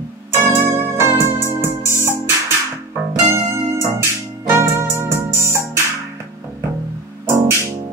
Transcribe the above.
(no speech)